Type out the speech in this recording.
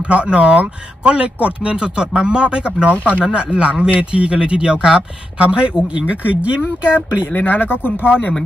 เพราะน้องก็เลยกดเงินสดๆมามอบให้กับน้องตอนนั้นน่ะหลังเวทีกันเลยทีเดียวครับทำให้อุ๋งอิ๋งก็คือยิ้มแก้มปริเลยนะแล้วก็คุณพ่อเนี่ยเหมือน